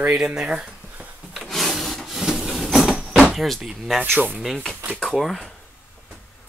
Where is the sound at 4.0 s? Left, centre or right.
Right.